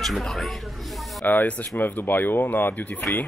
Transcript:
Lecimy dalej. Jesteśmy w Dubaju na duty free.